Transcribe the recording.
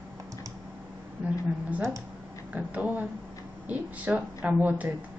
Нажимаем назад, готово, и все работает.